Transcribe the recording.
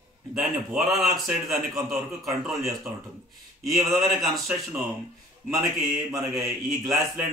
దాన్ని boron oxide దాన్ని కొంతవరకు కంట్రోల్ చేస్తూ ఉంటుంది. ఈ విధమైన కన్స్ట్రక్షను మనకి ఈ గ్లాస్.